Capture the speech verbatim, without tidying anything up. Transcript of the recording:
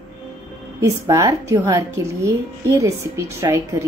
इस बार त्योहार के लिए ये रेसिपी ट्राई करिए।